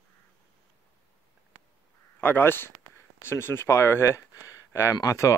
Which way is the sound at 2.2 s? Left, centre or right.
Left.